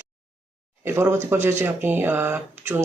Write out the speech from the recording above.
এর পরবর্তী পর্যায়ে হচ্ছে আপনি চুন।